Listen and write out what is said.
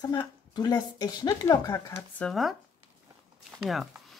Sag mal, du lässt echt nicht locker, Katze, wa? Ja.